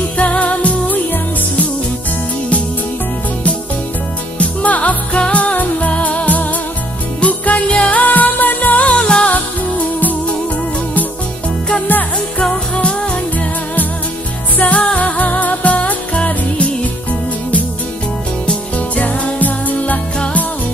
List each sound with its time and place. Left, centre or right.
0.2 s music: left
4.4 s music: left
7.6 s music: centre
8.0 s music: left
8.9 s music: centre
9.3 s music: left
11.9 s music: left
12.4 s music: centre
14.6 s music: left
18.8 s music: left